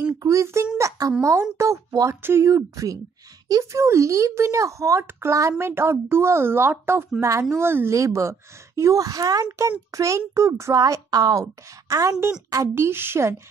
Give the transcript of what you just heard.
Increasing the amount of water you drink. If you live in a hot climate or do a lot of manual labor, your hand can train to dry out, and in addition,